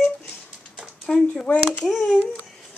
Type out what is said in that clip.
Time to weigh in.